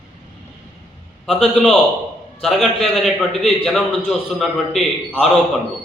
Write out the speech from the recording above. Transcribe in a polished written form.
పద్ధతిలో జరగట్లేదనేటువంటిది జనం నుంచి వస్తున్నటువంటి ఆరోపణలు.